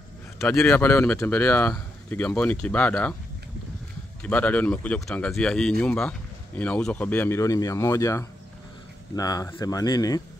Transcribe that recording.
Tajiri hapa leo nimetembelea Kigamboni Kibada. Kibada leo nimekuja kutangazia hii nyumba inauzwa kwa bei ya milioni 180.